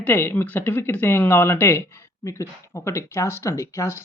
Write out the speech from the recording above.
అయితే మీకు సర్టిఫికేట్స్ ఏం కావాలంటే మీకు ఒకటి క్యాస్ట్ అండి. క్యాస్ట్.